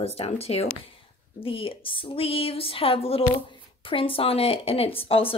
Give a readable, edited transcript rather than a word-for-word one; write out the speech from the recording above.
Goes down too. The sleeves have little prints on it, and it's also